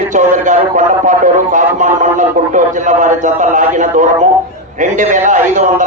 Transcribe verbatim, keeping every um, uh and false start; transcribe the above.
చౌదరి గారు, కొండపాటూరు, కాకుమాను మండలం, గుంటూరు జిల్లా వారి జత లాగిన దూరము రెండు వేల ఐదు వందల.